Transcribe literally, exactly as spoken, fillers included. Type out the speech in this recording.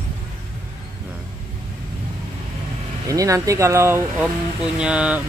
Nah, ini nanti kalau Om punya.